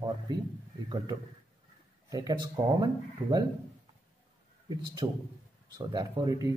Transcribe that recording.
Rp equal to, take as common 12, it's 2. So therefore it